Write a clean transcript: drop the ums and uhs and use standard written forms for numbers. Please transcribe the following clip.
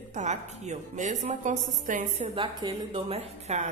Tá aqui, ó. Mesma consistência daquele do mercado.